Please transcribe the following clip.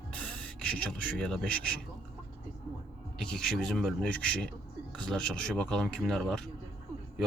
Kişi çalışıyor ya da 5 kişi. 2 kişi bizim bölümde, 3 kişi kızlar çalışıyor. Bakalım kimler var.